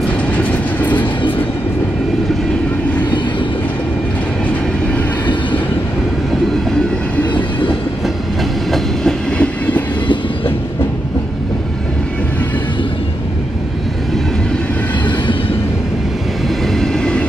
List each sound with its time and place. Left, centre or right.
0.4 s train: centre
5.2 s train: left
9.4 s train: centre
16.6 s train: centre